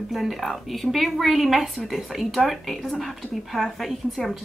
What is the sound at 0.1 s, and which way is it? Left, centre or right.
Speech, centre.